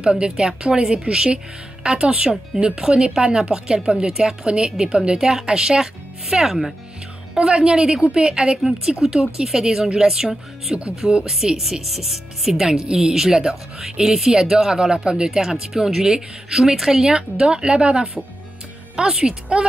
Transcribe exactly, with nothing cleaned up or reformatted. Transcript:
Pommes de terre pour les éplucher. Attention, ne prenez pas n'importe quelle pomme de terre, prenez des pommes de terre à chair ferme. On va venir les découper avec mon petit couteau qui fait des ondulations. Ce couteau, c'est dingue, il, je l'adore. Et les filles adorent avoir leurs pommes de terre un petit peu ondulées. Je vous mettrai le lien dans la barre d'infos. Ensuite, on va